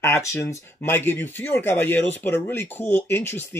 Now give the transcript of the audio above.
Actions might give you fewer caballeros, but a really cool, interesting